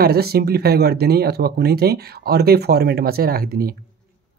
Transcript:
चाहिँ सिम्प्लिफाई गरिदिने अथवा कुनै चाहिँ अर्कै फर्मेटमा चाहिँ राखिदिने।